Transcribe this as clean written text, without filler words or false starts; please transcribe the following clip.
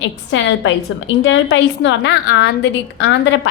External പൈൽസും. Internal piles എന്ന് പറഞ്ഞാൽ ആന്തര.